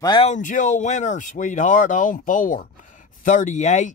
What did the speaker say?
Found you a winner, sweetheart, on 4. 38.